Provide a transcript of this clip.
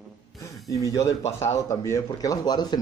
Y mi yo del pasado también. ¿Por qué las guardas en